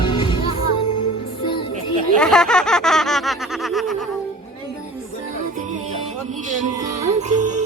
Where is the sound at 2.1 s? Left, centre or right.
Centre.